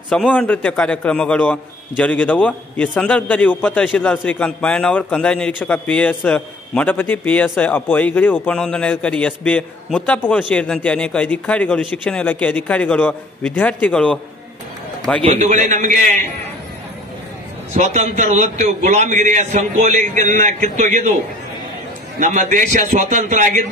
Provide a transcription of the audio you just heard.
ಸಮೂಹ ನೃತ್ಯ ಕಾರ್ಯಕ್ರಮಗಳು ಜರುಗಿದವು. ಈ ಸಂದರ್ಭದಲ್ಲಿ ಉಪ ತಹಶೀಲ್ದಾರ್ ಶ್ರೀಕಾಂತ್ ಮಾಯಣ್ಣವರ್, ಕಂದಾಯ ನಿರೀಕ್ಷಕ PS Mathapati, PSI Appu Aigili, ಉಪನೋಂದಣಾಧಿಕಾರಿ SB ಮುತ್ತಪ್ಪಗಳು ಸೇರಿದಂತೆ ಅನೇಕ ಅಧಿಕಾರಿಗಳು, ಶಿಕ್ಷಣ ಇಲಾಖೆ ಅಧಿಕಾರಿಗಳು, ವಿದ್ಯಾರ್ಥಿಗಳು ಭಾಗಿಯಾಗಿದ್ದರು. ನಮಗೆ ಸ್ವತಂತ್ರ ಹೊತ್ತು ಗುಲಾಮಗಿರಿಯ ಸಂಕೋಲೆಯನ್ನ ಕಿತ್ತೊಗೆದು ನಮ್ಮ ದೇಶ ಸ್ವತಂತ್ರ ಆಗಿದ್ದು.